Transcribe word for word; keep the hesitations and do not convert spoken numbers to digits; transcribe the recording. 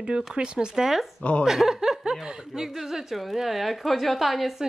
Do Christmas dance? O nie, nie ma takiego. Nigdy w życiu, nie, jak chodzi o taniec, to.